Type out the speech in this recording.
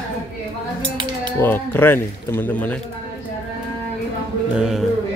Wah, keren nih teman-teman ya. Nah.